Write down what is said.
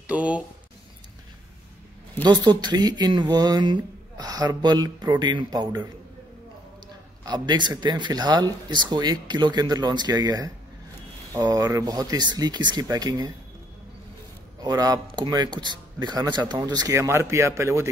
तो दोस्तों 3 in 1 herbal protein powder आप देख सकते हैं। फिलहाल इसको 1 किलो के अंदर लॉन्च किया गया है और बहुत ही स्लीक इसकी पैकिंग है। और आपको मैं कुछ दिखाना चाहता हूँ जो इसकी MRP आप पहले वो।